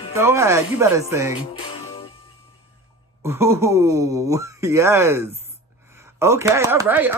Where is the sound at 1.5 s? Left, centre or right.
Centre.